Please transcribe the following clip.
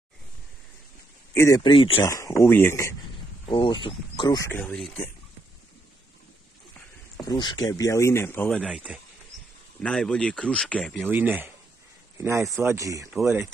Ide priča uvijek. Ovo su kruške, vidite. Kruške bjeline, pogledajte. Najbolje kruške bjeline. I najslađi, pogledajte.